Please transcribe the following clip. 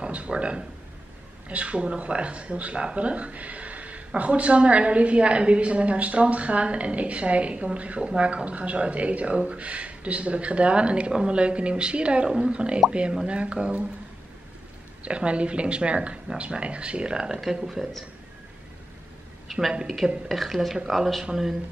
Te worden. Dus ik voel me nog wel echt heel slaperig. Maar goed, Sander en Olivia en Bibi zijn net naar het strand gegaan. En ik zei, ik wil me nog even opmaken, want we gaan zo uit eten ook. Dus dat heb ik gedaan. En ik heb allemaal leuke nieuwe sieraden om van EPM Monaco. Het is echt mijn lievelingsmerk naast mijn eigen sieraden. Kijk hoe vet. Volgens mij, ik heb echt letterlijk alles van hun.